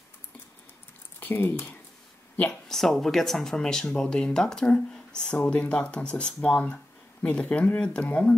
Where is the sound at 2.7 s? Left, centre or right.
Centre.